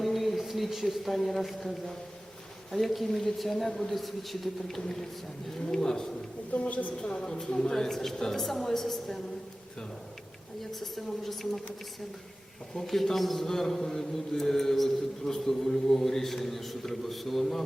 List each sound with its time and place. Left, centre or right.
0.0 s a woman's voice: centre
5.6 s mantra: centre
6.5 s a woman's voice: left
7.0 s mantra: left
8.3 s a woman's voice: centre
10.6 s a woman's voice: centre
12.7 s a woman's voice: centre
13.1 s mantra: centre